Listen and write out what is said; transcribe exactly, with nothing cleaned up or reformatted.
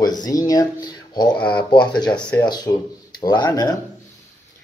Cozinha, a porta de acesso lá, né?